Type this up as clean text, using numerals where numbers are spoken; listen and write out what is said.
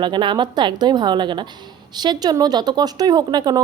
লাগে না, আমার তো একদমই ভালো লাগে না। সেজন্য যত কষ্টই হোক না কেন।